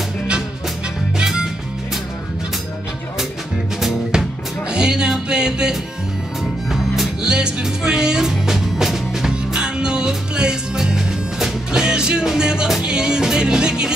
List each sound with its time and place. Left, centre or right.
1.1 s music: centre
3.8 s music: centre
6.4 s music: centre
7.2 s music: centre